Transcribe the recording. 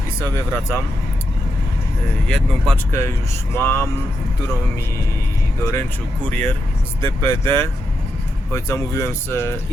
I sobie wracam. Jedną paczkę już mam, którą mi doręczył kurier z DPD. Choć zamówiłem sobie.